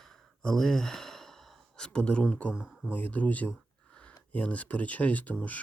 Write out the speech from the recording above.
Але з подарунком моїх друзів я не сперечаюсь, тому що.